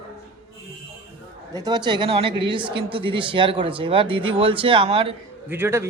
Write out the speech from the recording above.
দেখতে পাচ্ছ এখানে অনেক রিলস কিন্তু দিদি শেয়ার করেছে। এবার দিদি বলছে আমার ভিডিওটা।